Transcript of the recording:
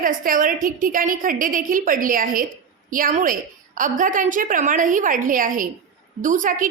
रस्त्यावर ठिकठिकाणी खड्डे देखील पडले आहेत. यामुळे अपघातांचे प्रमाणही वाढले आहे. दुचाकी.